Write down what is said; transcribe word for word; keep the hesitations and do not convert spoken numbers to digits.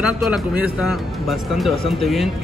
Toda la comida está bastante, bastante bien.